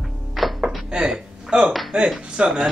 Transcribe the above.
Hey. Oh, hey, what's up, man?